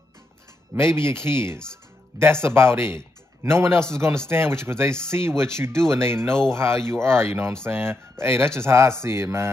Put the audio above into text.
Maybe your kids. That's about it. No one else is going to stand with you because they see what you do and they know how you are, you know what I'm saying? But hey, that's just how I see it, man.